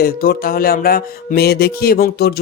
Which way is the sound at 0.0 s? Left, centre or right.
Left.